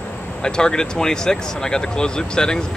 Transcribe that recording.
I targeted 26 and I got the closed loop settings.